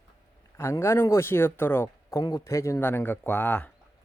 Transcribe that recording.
안 가는 곳이 없도록 공급해 준다는 것과.